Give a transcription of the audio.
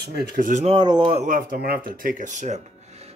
Smidge, because there's not a lot left. I'm going to have to take a sip.